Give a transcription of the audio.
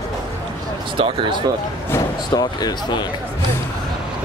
Stalker as fuck. Stalk as fuck.